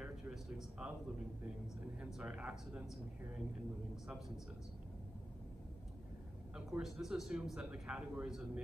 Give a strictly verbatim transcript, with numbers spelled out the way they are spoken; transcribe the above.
Characteristics of living things and hence are accidents inhering in living substances. Of course, this assumes that the categories of